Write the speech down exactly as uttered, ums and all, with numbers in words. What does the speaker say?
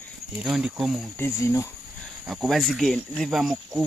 Leero ndiko mu nte zino akuba ziva mu kkubo.